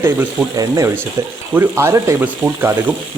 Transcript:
Table spoon എണ്ണ ഒഴിച്ചിട്ട് ഒരു അര ടേബിൾ സ്പൂൺ കടുകും.